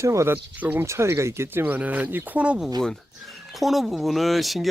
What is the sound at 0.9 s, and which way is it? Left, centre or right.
Speech, right.